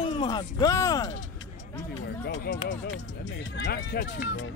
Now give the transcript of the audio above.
Oh my God. Easy work. Go, go, go, go. That nigga should not catch you, bro.